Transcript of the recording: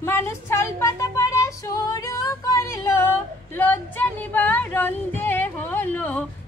মানুষ ছাল পাতা পড়া শুরু করলো, লজ্জা নিবারণ যে হলো।